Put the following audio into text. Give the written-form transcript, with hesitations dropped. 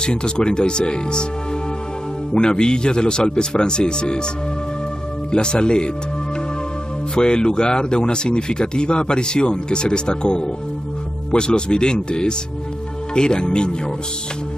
1846, una villa de los Alpes franceses, La Salette, fue el lugar de una significativa aparición que se destacó, pues los videntes eran niños.